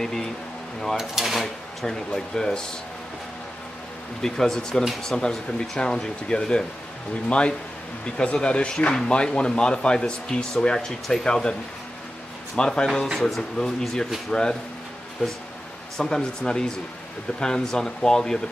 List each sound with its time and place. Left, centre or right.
0.0 s speech: centre
0.9 s a sound: centre
1.9 s speech: centre
4.2 s speech: centre
12.5 s speech: centre
16.0 s speech: centre